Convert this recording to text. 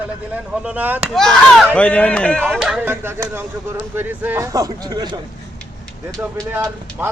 দিলেন, হলো না। হয়নি, হয়নি। দেখেন অংশগ্রহণ করেছে দ্বিতীয় প্লেয়ার।